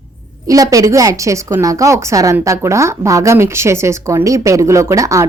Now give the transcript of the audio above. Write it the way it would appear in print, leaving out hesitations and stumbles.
ఇలా పెరుగు యాడ్ చేసుకున్నాక ఒకసారి అంతా కూడా బాగా మిక్స్ చేసేసుకోండి. ఈ పెరుగులో కూడా ఆ